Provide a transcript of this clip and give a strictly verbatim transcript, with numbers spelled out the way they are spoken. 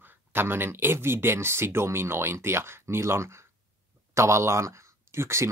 Tämmöinen evidenssidominointi ja niillä on tavallaan yksin.